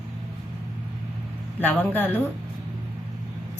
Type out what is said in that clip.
లవంగాలు.